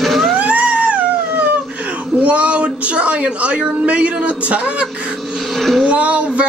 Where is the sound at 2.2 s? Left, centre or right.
Right.